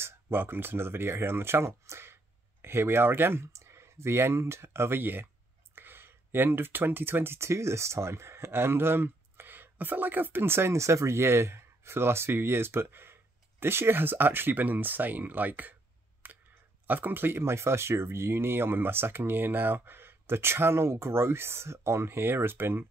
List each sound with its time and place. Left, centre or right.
0.0 s speech: right
16.2 s clicking: right
16.8 s speech: right